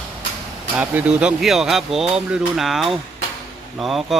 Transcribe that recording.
ครับฤดูท่องเที่ยวครับผมฤดูหนาว เนาะก็